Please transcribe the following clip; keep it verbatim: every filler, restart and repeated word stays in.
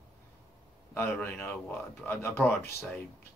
I don't really know what I'd, I'd, I'd probably just say.